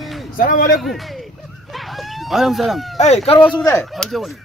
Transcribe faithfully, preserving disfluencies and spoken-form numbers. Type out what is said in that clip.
Salam alaikum. Alaikum salam. Hey, karwa su de. Harje wani.